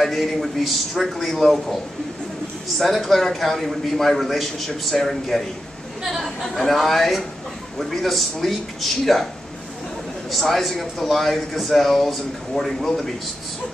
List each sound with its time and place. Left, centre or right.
0.0 s speech: centre
2.8 s speech: centre
10.3 s speech: centre